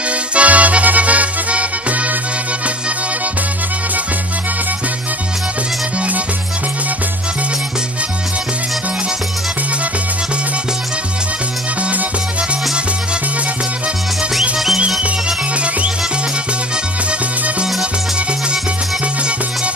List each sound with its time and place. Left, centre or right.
0.3 s music: right
15.0 s music: right